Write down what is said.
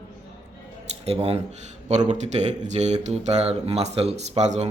এবং পরবর্তীতে যেহেতু তার মাসেল স্পাজম।